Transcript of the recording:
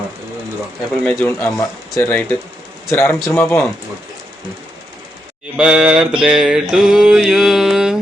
வந்துடும். April, May, June. ஆமாம், சரி, ரைட்டு. சரி, ஆரம்பிச்சிருமா அப்போ? Okay. Birthday to you.